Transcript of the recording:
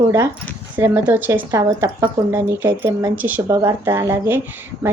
కూడా శ్రమతో చేస్తావో తప్పకుండా నీకైతే మంచి శుభవార్త అలాగే.